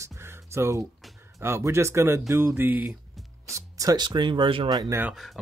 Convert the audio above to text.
So we're just gonna do the touchscreen version right now.